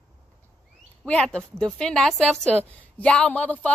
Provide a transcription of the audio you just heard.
We have to defend ourselves to y'all motherfuckers.